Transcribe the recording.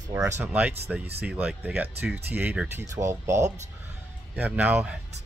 Fluorescent lights that you see, like they got two T8 or T12 bulbs. You have now